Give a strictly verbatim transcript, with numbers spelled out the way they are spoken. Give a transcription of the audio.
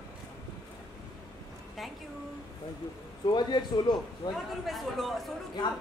Thank you. Thank you. Shobha ji एक solo. क्या करूँ मैं सोलो? सोलो क्यों?